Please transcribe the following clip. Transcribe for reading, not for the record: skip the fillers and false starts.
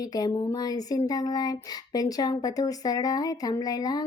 แก่หมู่มารสิ้นทั้งหลาย เป็นช่องประทุษร้ายทำลายล้าง